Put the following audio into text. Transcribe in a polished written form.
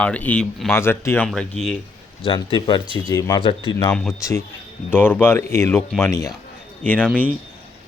আর এই মাজারটি আমরা গিয়ে জানতে পারছি যে মাজারটির নাম হচ্ছে দরবার এ লোকমানিয়া। এ নামেই।